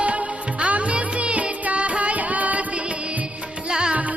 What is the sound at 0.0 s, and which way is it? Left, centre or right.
Music, right.